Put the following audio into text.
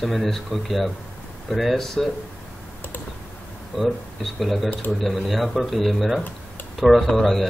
मैंने इसको किया प्रेस और इसको लाकर छोड़ दिया मैंने यहाँ पर, तो ये मेरा थोड़ा सा और आ गया।